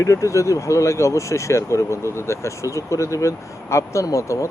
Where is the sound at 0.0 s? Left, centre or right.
Left.